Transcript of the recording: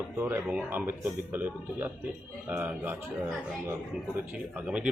দপ্তর এবং আম্বেদকর বিদ্যালয়ের উদ্যোগে আজকে গাছ আমরা রোপণ করেছি। আগামী দিন।